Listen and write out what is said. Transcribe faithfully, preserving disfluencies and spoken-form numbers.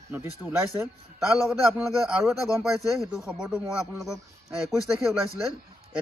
নটিচটো ওলাইছে। তাৰ লগতে আপোনালোকে আৰু এটা গম পাইছে, সেইটো খবৰটো মই আপোনালোকক একৈছ তাৰিখে ওলাইছিলে।